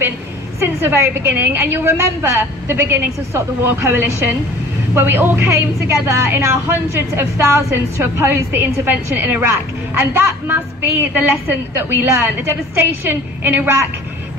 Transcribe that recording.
Been since the very beginning, and you'll remember the beginnings of Stop the War Coalition, where we all came together in our hundreds of thousands to oppose the intervention in Iraq. And that must be the lesson that we learn. The devastation in Iraq,